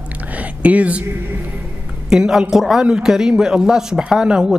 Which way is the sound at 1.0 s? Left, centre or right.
Right.